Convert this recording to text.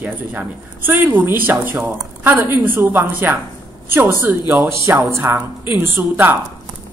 在最下面。所以乳糜小球它的运输方向就是由小肠运输到。